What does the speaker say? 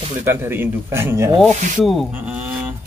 Splitan dari indukannya. Oh gitu.